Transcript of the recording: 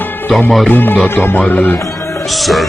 Damarın da damarı. Sen.